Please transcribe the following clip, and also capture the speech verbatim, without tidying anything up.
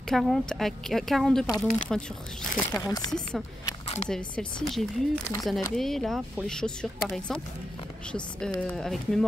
quarante à quarante-deux, pardon, pointure jusqu'à quarante-six. Vous avez celle-ci, j'ai vu que vous en avez là pour les chaussures par exemple, Chauss-, euh, avec mémoire.